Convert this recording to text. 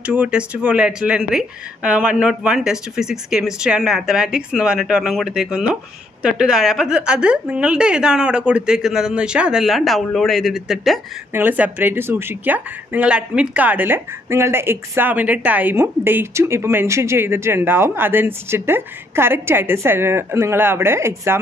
2 test for lateral entry, 101 test physics, chemistry and mathematics എന്ന് പറഞ്ഞിട്ട് ഒരെണ്ണം കൊടുത്തേക്കുന്നു തൊട്ട് താഴെ. അപ്പോൾ അത് നിങ്ങളുടെ ഏതാണോ അവിടെ കൊടുത്തേക്കുന്നതെന്ന് വെച്ചാൽ അതെല്ലാം ഡൗൺലോഡ് ചെയ്തെടുത്തിട്ട് നിങ്ങൾ സെപ്പറേറ്റ് സൂക്ഷിക്കുക. നിങ്ങളുടെ അഡ്മിറ്റ് കാർഡിൽ നിങ്ങളുടെ എക്സാമിന്റെ ടൈമും ഡേറ്റും ഇപ്പോൾ മെൻഷൻ ചെയ്തിട്ടുണ്ടാവും. അതനുസരിച്ചിട്ട് കറക്റ്റായിട്ട് നിങ്ങൾ അവിടെ എക്സാം.